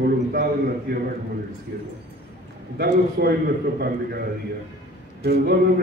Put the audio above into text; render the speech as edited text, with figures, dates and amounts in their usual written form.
Voluntad en la tierra como en el cielo. Danos hoy nuestro pan de cada día. Perdona.